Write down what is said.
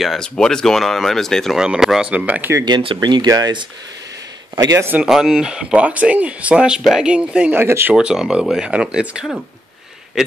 Guys, what is going on? My name is Nathan or Elemental Frost, and I'm back here again to bring you guys, I guess, an unboxing slash bagging thing. I got shorts on, by the way. It's